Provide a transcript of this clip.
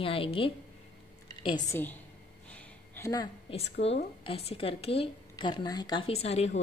आएंगे ऐसे, है ना। इसको ऐसे करके करना है, काफ़ी सारे हो।